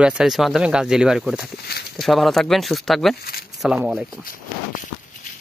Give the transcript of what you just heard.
সার্ভিসের মাধ্যমে গাছ ডেলিভারি করে থাকি। তো সবাই ভালো থাকবেন, সুস্থ থাকবেন। আসসালামু আলাইকুম।